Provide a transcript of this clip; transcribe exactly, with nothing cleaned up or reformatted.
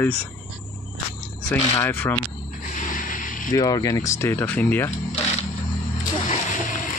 Saying hi from the organic state of India.